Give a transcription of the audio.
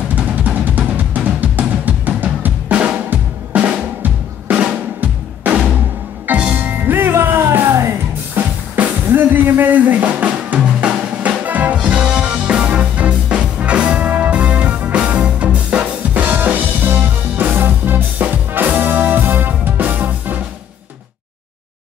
Levi! Isn't he amazing?